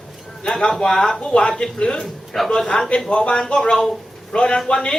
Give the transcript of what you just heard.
นะครับว่าผู้ว่าคิดหรือ ครับ โดยฐานเป็นผอบานของเราเพราะฉะนั้นวันนี้